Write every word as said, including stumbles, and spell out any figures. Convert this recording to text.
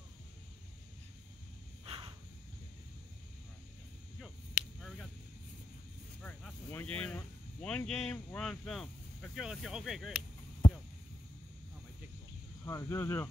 All right, let's go. All right, we got this. All right, last one. One game, one game, we're on film. Let's go, let's go. Oh, great, great. Let's go. Oh, my dick's all All right, zero zero.